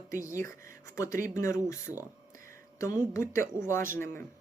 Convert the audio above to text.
Їх в потрібне русло. Тому будьте уважними.